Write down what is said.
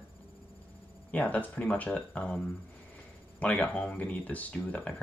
Yeah, that's pretty much it. When I get home, I'm gonna eat this stew that my